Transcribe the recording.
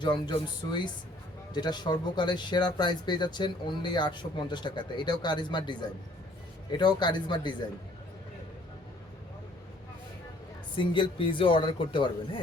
জমজম Swiss, যেটা সর্বকালের সেরা প্রাইস পেয়ে যাচ্ছেন অনলি 850 টাকাতে। এটাও কারিজমার ডিজাইন, এটাও কারিজমার ডিজাইন। সিঙ্গেল পিসও অর্ডার করতে পারবেন, হ্যাঁ।